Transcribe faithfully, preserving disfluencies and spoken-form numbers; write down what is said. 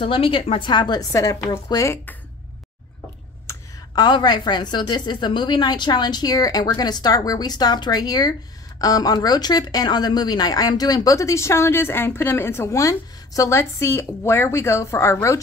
So let me get my tablet set up real quick. All right, friends. So this is the movie night challenge here, and we're gonna start where we stopped right here um, on road trip and on the movie night. I am doing both of these challenges and put them into one. So let's see where we go for our road